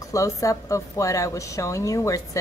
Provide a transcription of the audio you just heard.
Close up of what I was showing you where it said